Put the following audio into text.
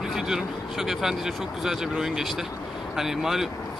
Tebrik ediyorum. Çok efendice, çok güzelce bir oyun geçti. Hani malum.